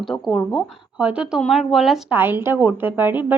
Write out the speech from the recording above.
মতো করব। হয়তো তোমার বলা স্টাইলটা করতে পারি, বাট।